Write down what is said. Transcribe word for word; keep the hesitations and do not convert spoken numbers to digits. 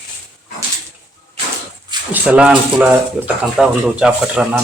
ಇಷ್ಟೆಲ್ಲ ಅನುಕೂಲ ಇರ್ತಕ್ಕಂಥ ಒಂದು ಚಾಪ್ ಕಟ್ರನ್ನು.